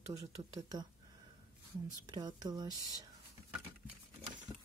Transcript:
Тоже тут это он спряталась.